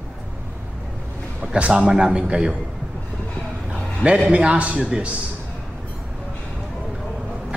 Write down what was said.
Pagkasama namin kayo. Now, let me ask you this.